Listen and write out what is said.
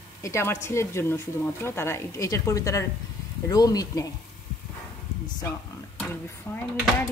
এটা আমার ছেলের জন্য শুধুমাত্র, তারা এটার পরিবর্তে তারা রো মিট নেয়। So will be fine with that.